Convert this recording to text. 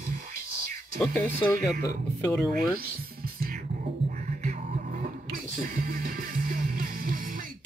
Okay, so we got the filter works. Let's see.